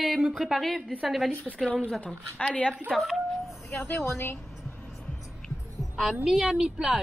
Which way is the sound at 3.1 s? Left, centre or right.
Centre.